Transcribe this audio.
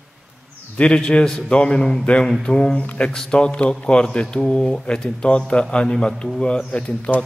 Diliges Dominum Deum tuum ex toto corde tuo et in tota anima tua et in tota.